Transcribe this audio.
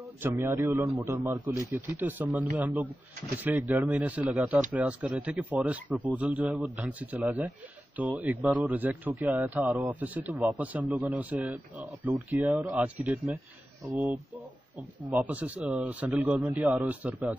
चमियारी उलन motor मार्ग को लेकर थी, तो इस संबंध में हम लोग पिछले 1-1.5 महीने से लगातार प्रयास कर रहे थे कि फॉरेस्ट प्रपोजल जो है वो ढंग से चला जाए। तो एक बार वो रिजेक्ट होके आया था आरओ ऑफिस से, तो वापस से हम लोगों ने उसे अपलोड किया है और आज की डेट में वो वापस से सेंट्रल गवर्नमेंट या आरओ स्तर पर आ।